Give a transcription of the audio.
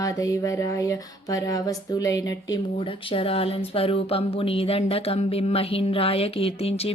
దైవరాయ పరావస్తులైనట్టి మూడక్షరాలన్ స్వరూపంబు నీదండకంబిమ్మహిన్రాయ కీర్తించి.